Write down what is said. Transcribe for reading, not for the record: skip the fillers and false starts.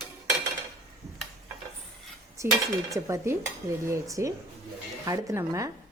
Cheese egg chapati ready ஆயிடுச்சு. அடுத்து நம்ம